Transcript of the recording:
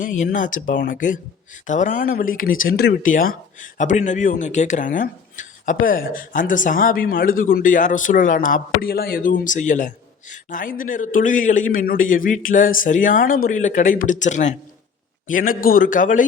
என்ன ஆச்சுப்பா உனக்கு, தவறான வழிக்கு நீ சென்று விட்டியா அப்படின்னு நபி அவங்க கேட்குறாங்க. அப்போ அந்த சஹாபியும் அழுது கொண்டு, யார் ரசூலுல்லாஹ், நான் அப்படியெல்லாம் எதுவும் செய்யலை, நான் 5 நேர தொழுகைகளையும் என்னுடைய வீட்டில் சரியான முறையில் கடைபிடிச்சிட்றேன், எனக்கு ஒரு கவலை.